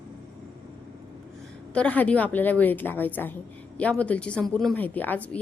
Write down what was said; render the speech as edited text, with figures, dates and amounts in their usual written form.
तर हा दिवा आपल्याला वेळेत लावायचा आहे. याबद्दलची संपूर्ण माहिती आज.